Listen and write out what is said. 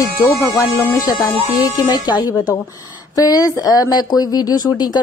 जो भगवान लोगों ने शैतानी की है कि मैं क्या ही बताऊं। फिर मैं कोई वीडियो शूटिंग कर।